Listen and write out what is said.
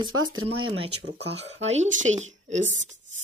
З вас тримає меч в руках, а інший з